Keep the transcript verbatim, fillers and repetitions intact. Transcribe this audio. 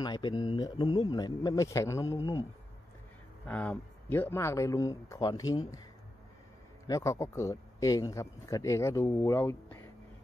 ในเป็นเนื้อนุ่มๆหน่อยไม่ไม่แข็งนะนุ่มๆอ่าเยอะมากเลยลุงถอนทิ้ง แล้วเขาก็เกิดเองครับ เกิดเองก็ดูแล้ว